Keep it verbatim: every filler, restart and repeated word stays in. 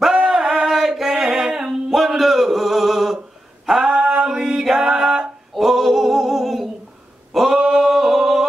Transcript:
Back and wonder how we got old. Oh.